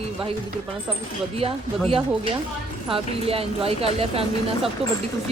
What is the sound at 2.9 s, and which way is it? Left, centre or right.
Speech, right.